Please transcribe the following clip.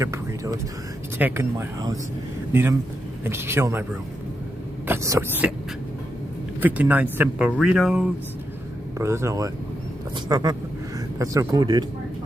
Burritos, take in my house, need them, and just chill in my room. That's so sick. 59-cent burritos. Bro, there's no way. That's so cool, dude.